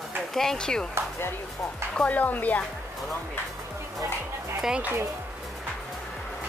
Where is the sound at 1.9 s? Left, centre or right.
Left.